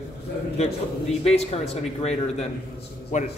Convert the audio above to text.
The base current is going to be greater than what it